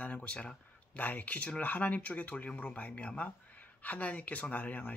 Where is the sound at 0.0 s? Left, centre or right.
Left.